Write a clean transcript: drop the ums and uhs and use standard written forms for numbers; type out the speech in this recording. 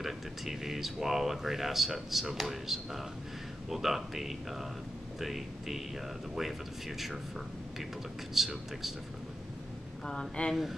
Connected TVs, while a great asset in some ways, will not be the wave of the future for people to consume things differently. And